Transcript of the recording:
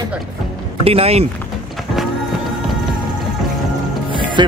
49.